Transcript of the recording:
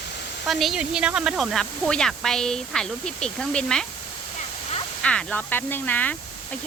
ตอนนี้อยู่ที่นครปฐมนะครับครูอยากไปถ่ายรูปที่ปีกเครื่องบินไหม อยากครับ อ่ะรอแป๊บนึงนะ โอเค